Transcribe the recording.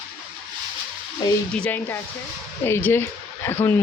এই ডিজাইনটা আছে। এই যে এখন।